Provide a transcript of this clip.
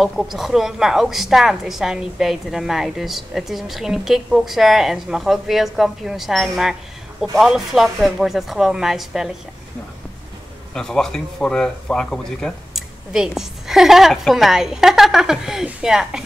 Ook op de grond, maar ook staand is zij niet beter dan mij. Dus het is misschien een kickboxer en ze mag ook wereldkampioen zijn, maar op alle vlakken wordt dat gewoon mijn spelletje. Ja. Een verwachting voor aankomend weekend? Winst. Voor mij. Ja.